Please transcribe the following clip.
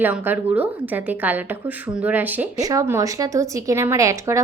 লঙ্কার গুঁড়ো, যাতে কালারটা খুব সুন্দর আসে। সব মশলা তো চিকেন আমার অ্যাড করা।